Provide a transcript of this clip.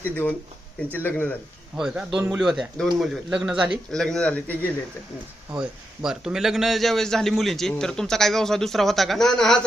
ते देऊन त्यांचे लग्न झाले. होय का? दोन मुली होत्या? दोन मुली होते. लग्न झाली? लग्न झाले, ते गेले. होय, बरं. तुम्ही लग्न ज्यावेळेस झाली मुलींची, तर तुमचा काय व्यवसाय दुसरा होता का? ना ना, हाच.